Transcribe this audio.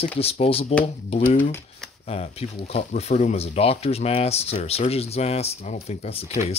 Disposable blue. People will refer to them as a doctor's mask or a surgeon's mask. I don't think that's the case.